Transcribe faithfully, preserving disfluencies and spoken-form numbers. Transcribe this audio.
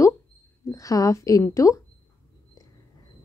Half into.